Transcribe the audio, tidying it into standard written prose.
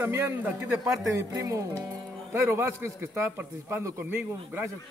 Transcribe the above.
También aquí de parte de mi primo Pedro Vázquez, que está participando conmigo. Gracias.